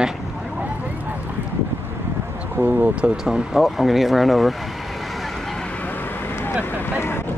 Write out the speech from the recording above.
It's a cool little totem. Oh, I'm gonna get run over.